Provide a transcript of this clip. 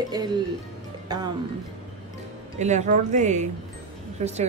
El error de restregar.